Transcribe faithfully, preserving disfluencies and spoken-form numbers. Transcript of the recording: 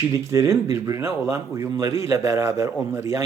Kişiliklerin birbirine olan uyumlarıyla beraber onları yan